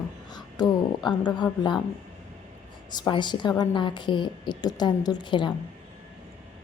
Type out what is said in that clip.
তো আমরা ভাবলাম স্পাইসি খাবার না খেয়ে একটু তান্দুর খেলাম।